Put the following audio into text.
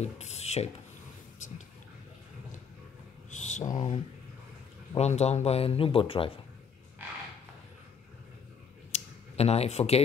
Shape. So, run down by an Uber driver. And I forgave.